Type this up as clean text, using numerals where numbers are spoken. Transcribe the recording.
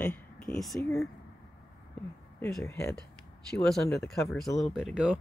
Can you see her? There's her head. She was under the covers a little bit ago.